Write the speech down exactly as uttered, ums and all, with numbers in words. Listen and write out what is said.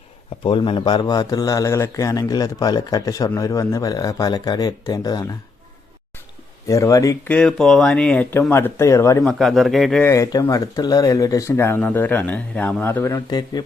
അപ്പോൾ മലബാർ ഭാഗത്തുള്ള ആളുകളൊക്കെ ആണെങ്കിൽ അത് പാലക്കാട്ടെ ഷൊർണൂർ വന്ന് പാലക്കാട് എത്തേണ്ടതാണ്. ഏർവാടിക്ക് പോകാൻ ഏറ്റവും അടുത്ത, ഏർവാടി മക്കാ ദർഗയുടെ ഏറ്റവും അടുത്തുള്ള റെയിൽവേ സ്റ്റേഷൻ രാമനാഥപുരമാണ്. രാമനാഥപുരത്തേക്ക്.